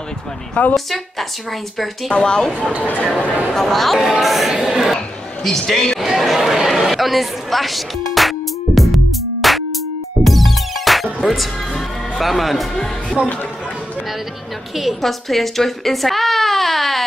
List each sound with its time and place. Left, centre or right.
0.7 s speech: centre
2.1 s a woman's voice: left
3.5 s speech: centre
4.0 s speech: centre
5.4 s a man's voice: centre
6.0 s chatter: centre
10.2 s music: centre
13.2 s speech: right
14.8 s speech: centre